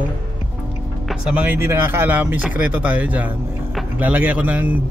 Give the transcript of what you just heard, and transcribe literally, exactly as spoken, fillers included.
Sa mga hindi nakakaalam, may sikreto tayo dyan. Naglalagay ako ng